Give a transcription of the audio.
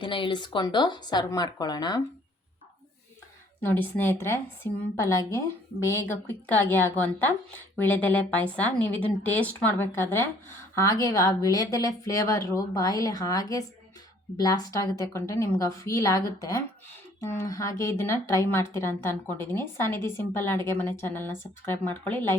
ಇದನ್ನು ಇಳಿಸ್ಕೊಂಡು ಸರ್ವ್ ಮಾಡ್ಕೊಳ್ಳೋಣ. ನೋಡಿ ಸ್ನೇಹಿತರೆ, ಸಿಂಪಲಾಗಿ ಬೇಗ ಕ್ವಿಕ್ಕಾಗಿ ಆಗುವಂಥ ವೀಳ್ಯದೆಲೆ ಪಾಯಸ. ನೀವು ಇದನ್ನು ಟೇಸ್ಟ್ ಮಾಡಬೇಕಾದ್ರೆ ಹಾಗೆ ಆ ವೀಳ್ಯದೆಲೆ ಫ್ಲೇವರು ಬಾಯಲ್ಲಿ ಹಾಗೆ ಬ್ಲಾಸ್ಟ್ ಆಗುತ್ತೆ ಕೊಂಡ್ರೆ ನಿಮ್ಗೆ ಆ ಫೀಲ್ ಆಗುತ್ತೆ. ಹಾಗೆ ಇದನ್ನು ಟ್ರೈ ಮಾಡ್ತೀರಾ ಅಂತ ಅಂದ್ಕೊಂಡಿದ್ದೀನಿ. ಸಾನಿಧಿ ಸಿಂಪಲ್ ಅಡುಗೆ ಮನೆ ಚಾನಲ್ನ ಸಬ್ಸ್ಕ್ರೈಬ್ ಮಾಡ್ಕೊಳ್ಳಿ, ಲೈಕ್.